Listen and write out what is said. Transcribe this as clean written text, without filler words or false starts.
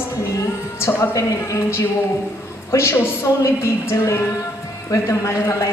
Me to open an NGO which will solely be dealing with the marginalized.